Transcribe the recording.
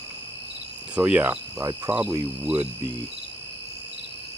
So yeah, I probably would be.